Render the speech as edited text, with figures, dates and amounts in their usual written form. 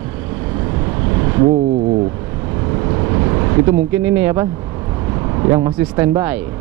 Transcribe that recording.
Wow. Itu mungkin ini apa? Yang masih standby.